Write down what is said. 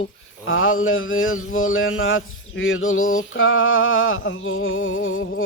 але визволи нас від лукавого.